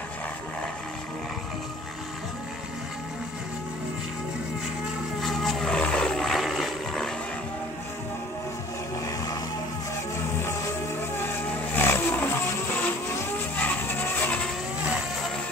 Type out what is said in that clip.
(no speech)